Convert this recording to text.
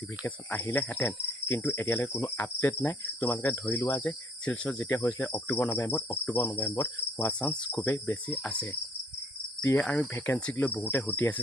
Notification আহিলেহেঁতেন, কিন্তু এতিয়ালৈকে কোনো আপডেট নাই। তোমালোকে ধৰি লোৱা যে শিলচৰত যেতিয়া হৈছিলে অক্টোবৰ নৱেম্বৰত, অক্টোবৰ নৱেম্বৰত হোৱা চান্স খুবেই বেছি আছে। টিআৰবি ভেকেঞ্চিক লৈ বহুতে সুধি আছে।